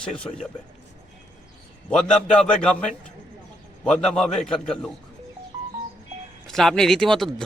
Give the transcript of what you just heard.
শেষ হয়ে যাবে। বদনামটা হবে গভর্নমেন্ট, বদনাম হবে এখানকার লোক। আপনি রীতিমতো।